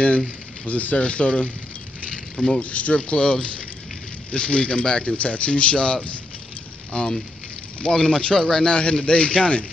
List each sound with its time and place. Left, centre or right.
0.7 s speech: left
2.3 s speech: centre
2.6 s speech: left; by 8.6 s centre
8.6 s speech: left